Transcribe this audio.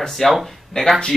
Parcial negativo.